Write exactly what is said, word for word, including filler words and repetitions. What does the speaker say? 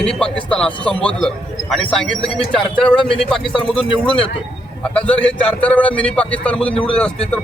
Mini Pakistan असं संबोधलं आणि सांगितलं की मी चार चार वेळा मिनी पाकिस्तानमधून निवडून येतोय. आता जर हे चार चार वेळा मिनी पाकिस्तानमधून निवडून येत असतील तर.